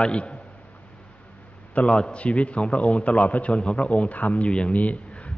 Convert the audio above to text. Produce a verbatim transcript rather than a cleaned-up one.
อีก ตลอดชีวิตของพระองค์ตลอดพระชนของพระองค์ทำอยู่อย่างนี้